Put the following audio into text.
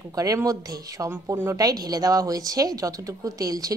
কুকারের মধ্যে সম্পূর্ণটাই ঢেলে দেওয়া হয়েছে, যতটুকু তেল ছিল।